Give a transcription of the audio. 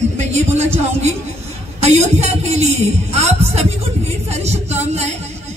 मैं ये बोलना चाहूंगी, अयोध्या के लिए आप सभी को ढेर सारी शुभकामनाएं।